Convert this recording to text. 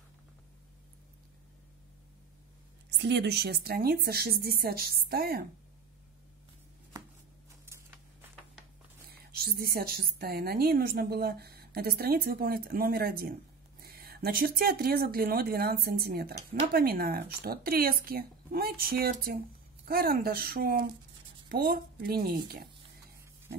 Следующая страница, 66-я. 66-я. На ней нужно было на этой странице выполнить номер 1. Начерти отрезок длиной 12 сантиметров. Напоминаю, что отрезки мы чертим карандашом по линейке.